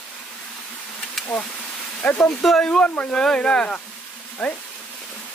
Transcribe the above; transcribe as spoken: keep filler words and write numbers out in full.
Ồ, ê, tôm tươi luôn mọi người ơi này. Đấy.